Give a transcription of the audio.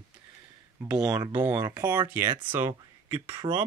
blown apart yet, so you could